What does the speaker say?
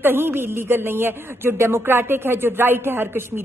कहीं भी इलीगल नहीं है, जो डेमोक्रेटिक है, जो राइट है हर कश्मीरी।